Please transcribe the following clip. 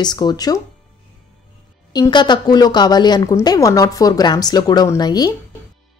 చేసుకోవచ్చు. ఇంకా తక్కువలో కావాలి అనుకుంటే 104 గ్రామ్స్లో కూడా ఉన్నాయి.